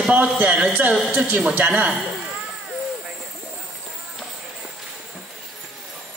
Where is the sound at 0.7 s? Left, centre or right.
Right.